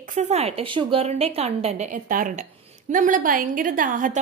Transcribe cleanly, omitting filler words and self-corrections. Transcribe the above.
Excess ആയിട്ട് ഷുഗറിന്റെ content എത്താറുണ്ട്. നമ്മൾ ഭയങ്കര ദാഹത്തോടെ